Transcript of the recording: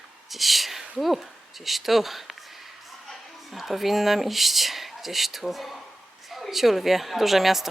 Gdzieś tu. Powinnam iść gdzieś tu. Ciul wie, duże miasto.